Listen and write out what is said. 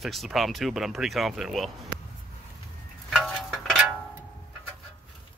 Fixes the problem too, but I'm pretty confident it will.